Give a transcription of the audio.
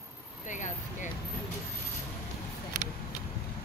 They got scared.